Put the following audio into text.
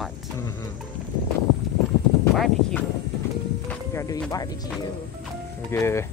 Barbecue. We are doing barbecue. Okay.